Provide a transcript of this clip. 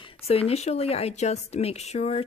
So initially I just make sure